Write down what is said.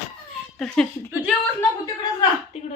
तू जेवच नको, तिकडच राहा. तिकडं.